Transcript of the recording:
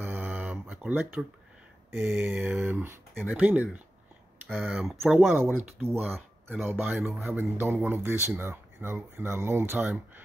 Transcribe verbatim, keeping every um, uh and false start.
Um, a collector, and, and I painted it. Um, for a while, I wanted to do a, an albino. I haven't done one of these in a, in a, in a long time.